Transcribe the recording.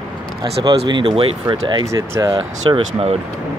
I suppose we need to wait for it to exit service mode.